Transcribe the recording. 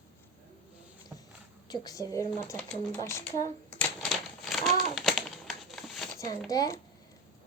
Çok seviyorum Atakan'ı başka. Aa, bir tane de.